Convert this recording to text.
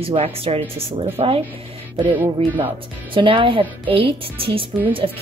Beeswax started to solidify, but it will remelt. So now I have 8 teaspoons of